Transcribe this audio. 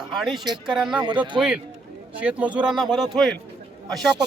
आणि शेतकऱ्यांना मदत होईल, शेतमजुरांना मदत होईल अशा.